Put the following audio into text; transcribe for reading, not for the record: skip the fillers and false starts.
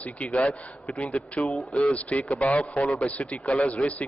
Ikigai. Between the two is Take Above, followed by City Colors. Racing.